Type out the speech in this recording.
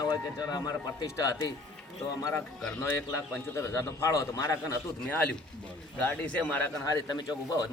હોય કે ચલો અમારા પ્રતિષ્ઠા હતી તો અમારા ઘરનો 1,75,000નો ફાળો હતો, મારા કન હતું તો મેં આલ્યું. ગાડી છે મારા કન હારી, તમે ચોક ઊભા હો.